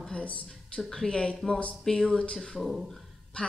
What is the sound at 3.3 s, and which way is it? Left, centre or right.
Speech, left.